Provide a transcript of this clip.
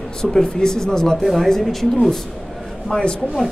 superfícies nas laterais emitindo luz. Mas como o